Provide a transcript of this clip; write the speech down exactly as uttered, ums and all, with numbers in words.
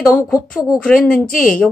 너무 고프고 그랬는지.